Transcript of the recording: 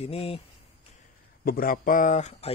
Ini beberapa.